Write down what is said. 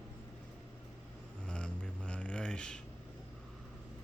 Grabe, mga guys.